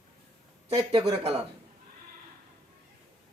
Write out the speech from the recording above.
চারটা করে কালার।